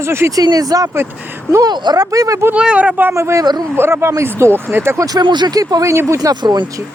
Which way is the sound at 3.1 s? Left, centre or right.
Right.